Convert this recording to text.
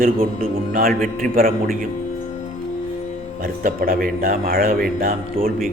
எதிர்கொண்டு உன்னால் வெற்றி பெற முடியும். வருத்தப்பட வேண்டாம், அழ வேண்டாம். தோல்வி.